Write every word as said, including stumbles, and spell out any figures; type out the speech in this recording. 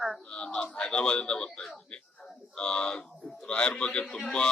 ನಾನು ಹೈದರಾಬಾದಿಂದ ಬರ್ತಾ ಇದ್ದೀನಿ. ಆ, ರಾಯರ ಬಗ್ಗೆ ತುಂಬಾ.